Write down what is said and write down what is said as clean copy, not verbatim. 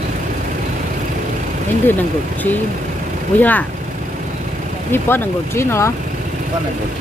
Đến từ năng cổ chi bây giờ đi bỏ năng cổ chi nó.